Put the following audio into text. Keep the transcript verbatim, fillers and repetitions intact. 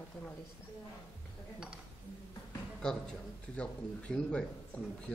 Lista. 告诉讲，这叫公平呗，公平。